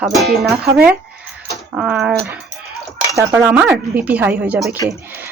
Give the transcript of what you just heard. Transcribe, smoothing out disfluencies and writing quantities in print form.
খাবে কি না খাবে, আর তারপর আমার বিপি হাই হয়ে যাবে খেয়ে।